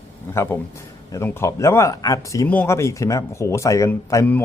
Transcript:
นะครับผมในตรงขอบแล้วว่าอัดสีม่วงเข้าไปอีกเห็นไหมโอ้โหใส่กันเต็มหมด